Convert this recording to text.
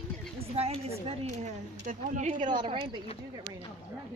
Ismail is very. You didn't get a lot of rain, but you do get rain.